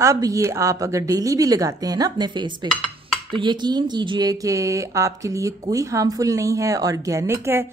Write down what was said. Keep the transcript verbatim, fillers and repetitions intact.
अब ये आप अगर डेली भी लगाते हैं ना अपने फेस पे, तो यकीन कीजिए कि आपके लिए कोई हार्मफुल नहीं है, ऑर्गेनिक है।